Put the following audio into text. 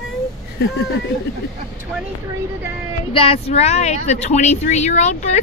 23 today. That's right, the 23-year-old birthday.